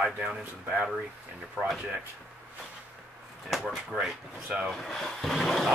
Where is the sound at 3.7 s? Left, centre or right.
Centre.